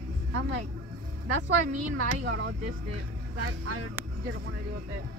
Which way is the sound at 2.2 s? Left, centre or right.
Right.